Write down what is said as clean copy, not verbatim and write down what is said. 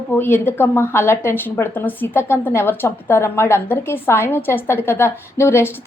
ఎందుకమ్మా అలా టెన్షన్ పడుతున్నావు? సీతాకాంత్ని ఎవరు చంపుతారమ్మా? అందరికీ సాయమే చేస్తాడు కదా, నువ్వు రెస్ట్.